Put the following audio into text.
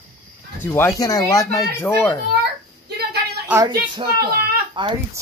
Dude, why can't I lock my door? You don't gotta let your dick fall off. I already.